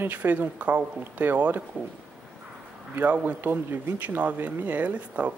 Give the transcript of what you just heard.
A gente fez um cálculo teórico de algo em torno de 29 ml, tá?